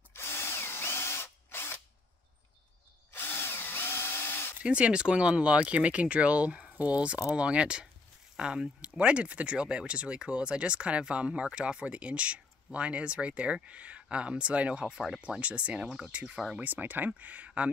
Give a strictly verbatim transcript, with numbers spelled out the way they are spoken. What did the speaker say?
You can see I'm just going along the log here, making drill holes all along it. Um, what I did for the drill bit, which is really cool, is I just kind of um, marked off where the inch line is right there, um, so that I know how far to plunge this in. I won't go too far and waste my time. Um,